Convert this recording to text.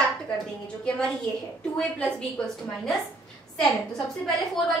कर देंगे, जो कि हमारी ये है 2a plus b equals to -7। तो सबसे पहले 4 वाली।